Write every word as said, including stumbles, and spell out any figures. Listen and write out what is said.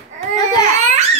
Okay.